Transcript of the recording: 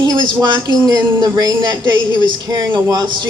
He was walking in the rain that day. He was carrying a Wall Street